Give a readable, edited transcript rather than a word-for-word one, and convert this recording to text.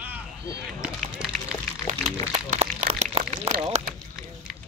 Yeah.